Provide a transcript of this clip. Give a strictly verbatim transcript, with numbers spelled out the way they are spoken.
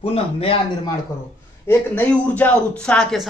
पुनः नया निर्माण करो, एक नई ऊर्जा और उत्साह के साथ।